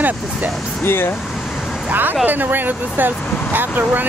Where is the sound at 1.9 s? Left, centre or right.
Right.